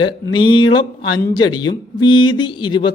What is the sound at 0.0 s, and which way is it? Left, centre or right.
A man's voice, centre.